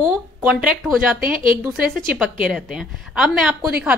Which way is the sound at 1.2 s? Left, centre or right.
Right.